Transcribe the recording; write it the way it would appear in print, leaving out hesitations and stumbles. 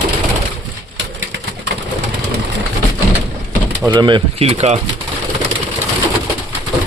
Możemy kilka.